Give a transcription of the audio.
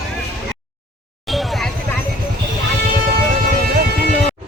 Hello.